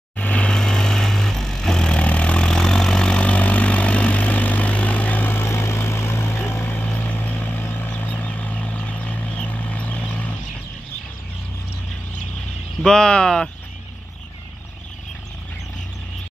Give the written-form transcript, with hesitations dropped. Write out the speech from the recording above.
Ba.